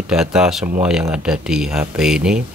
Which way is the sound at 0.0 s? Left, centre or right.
Centre.